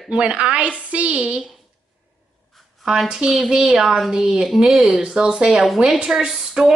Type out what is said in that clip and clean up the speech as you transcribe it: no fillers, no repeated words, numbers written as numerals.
When I see on TV, on the news, they'll say a winter storm.